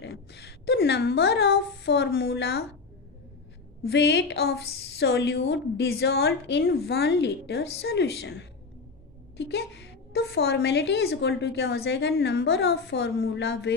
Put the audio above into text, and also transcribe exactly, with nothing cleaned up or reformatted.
तो number of formula weight of solute dissolve in one litre solution, ठीक है। तो formality is equal to क्या हो जाएगा, number of formula weight.